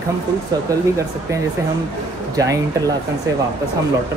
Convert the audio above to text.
हम full circle भी कर सकते हैं, जैसे हम जाएं इंटरलाकन से वापस हम लॉटर।